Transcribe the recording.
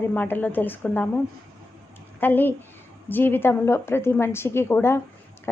మాటల్లో తెలుసుకుందాము. తల్లి, జీవితంలో ప్రతి మనిషికి కూడా.